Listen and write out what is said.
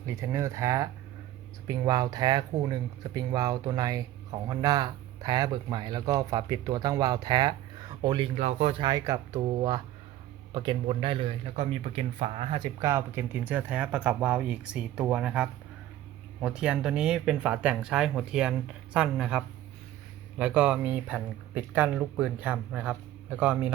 รีเทนเนอร์แท้ สปริงวาล์วแท้คู่หนึ่งสปริงวาล์วตัวในของ Honda แท้เบิกใหม่ แล้วก็ฝาปิดตัวตั้งวาล์วแท้ O-ring เราก็ใช้กับตัว ประเก็นบนได้เลย แล้วก็มีประเก็นฝา 59 ประเก็นตีนเสื้อแท้ประกับวาล์วอีก 4 ตัวนะครับ หัวเทียนตัวนี้เป็นฝาแต่งใช้หัวเทียนสั้นนะครับ แล้วก็มีแผ่นปิดกั้นลูกปืน cam นะครับ แล้วก็มี